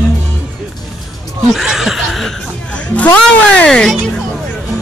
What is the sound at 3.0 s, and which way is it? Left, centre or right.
Speech, centre.